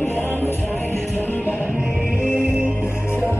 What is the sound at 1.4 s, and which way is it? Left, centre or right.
Music, right.